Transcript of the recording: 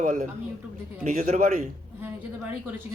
পারলেন? আমি ইউটিউব দেখে। নিজেদের বাড়ি? হ্যাঁ, নিজেদের বাড়ি করেছি।